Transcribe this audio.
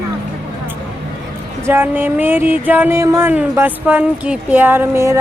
জানে মেরি জানে মন বচপন কি প্যার মেরা।